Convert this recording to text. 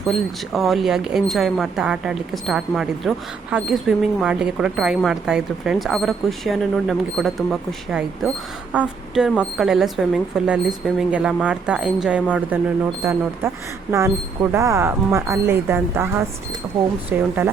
Full ಜಾಲಿಯಾಗಿ enjoy ಮಾಡ್ತಾ ಆಟ ಆಡಲಿಕ್ಕೆ ಸ್ಟಾರ್ಟ್ ಮಾಡಿದರು. ಹಾಗೆ ಸ್ವಿಮ್ಮಿಂಗ್ ಮಾಡಲಿಕ್ಕೆ ಕೂಡ ಟ್ರೈ ಮಾಡ್ತಾಯಿದ್ರು ಫ್ರೆಂಡ್ಸ್. ಅವರ ಖುಷಿಯನ್ನು ನೋಡಿ ನಮಗೆ ಕೂಡ ತುಂಬ ಖುಷಿ ಆಯಿತು. ಆಫ್ಟರ್ ಮಕ್ಕಳೆಲ್ಲ ಸ್ವಿಮ್ಮಿಂಗ್ ಪೂಲಲ್ಲಿ ಸ್ವಿಮ್ಮಿಂಗ್ ಎಲ್ಲ ಮಾಡ್ತಾ ಎಂಜಾಯ್ ಮಾಡೋದನ್ನು ನೋಡ್ತಾ ನೋಡ್ತಾ ನಾನು ಕೂಡ ಅಲ್ಲೇ ಇದ್ದಂತಹ ಹೋಮ್ ಸ್ಟೇ ಉಂಟಲ್ಲ.